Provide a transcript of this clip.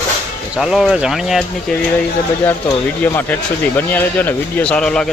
તો ચાલો હવે જાણીએ આજની કેવી રહી છે બજાર. તો વિડીયોમાં ઠેઠ સુધી બન્યા રહેજો ને વિડીયો સારો લાગે.